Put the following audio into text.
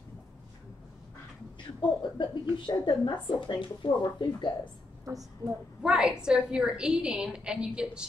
Well, but you showed the muscle thing before where food goes. Right, so if you're eating and you get